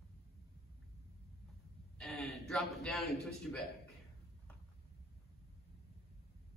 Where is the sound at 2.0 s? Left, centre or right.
Centre.